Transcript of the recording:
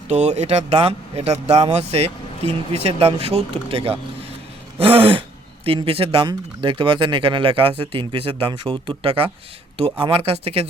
তো এটার দাম হচ্ছে 3 পিসের দাম 70 টাকা। 3 পিসের দাম দেখতে পাচ্ছেন এখানে লেখা আছে 3 পিসের দাম 70 টাকা। তো আমার কাছ থেকে।